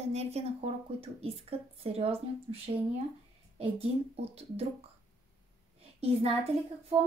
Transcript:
Енергия на хора, които искат сериозни отношения един от друг. И знаете ли какво?